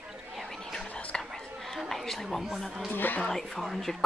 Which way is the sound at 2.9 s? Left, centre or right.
Left.